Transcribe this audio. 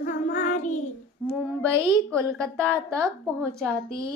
हमारी। मुंबई कोलकाता तक पहुंचाती।